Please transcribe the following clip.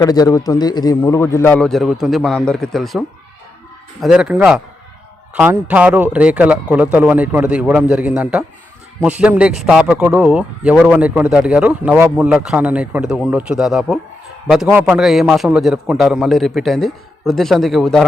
ఎక్కడ జరుగుతుంది? ఇది ములుగు జిల్లాలో జరుగుతుంది, మనందరికీ తెలుసు. అదే రకంగా కాంటారు రేఖల కొలతలు అనేటువంటిది ఇవ్వడం జరిగిందంట. ముస్లిం లీగ్ స్థాపకుడు ఎవరు అనేటువంటిది అడిగారు. నవాబ్ ముల్లా ఖాన్ అనేటువంటిది ఉండొచ్చు దాదాపు. బతుకమ్మ పండుగ ఏ మాసంలో జరుపుకుంటారు? మళ్ళీ రిపీట్ అయింది. వృద్ధి సంధికి ఉదాహరణ.